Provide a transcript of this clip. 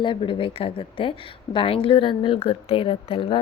ಬಿಡಬೇಕಾಗತ್ತೆ. ಬ್ಯಾಂಗ್ಳೂರ್ ಅಂದಮೇಲೆ ಗೊತ್ತೇ ಇರುತ್ತಲ್ವ.